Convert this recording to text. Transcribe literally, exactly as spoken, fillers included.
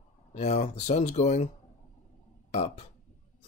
Now, the sun's going up.